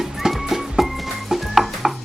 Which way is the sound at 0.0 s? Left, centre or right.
Centre.